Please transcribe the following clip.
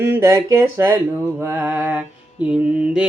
ಹಿಂದಕ್ಕೆ ಸಲುವ. ಹಿಂದೆ.